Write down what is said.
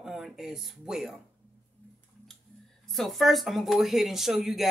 On as well. So first, I'm gonna go ahead and show you guys.